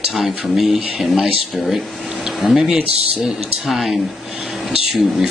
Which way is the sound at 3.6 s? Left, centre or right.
Centre.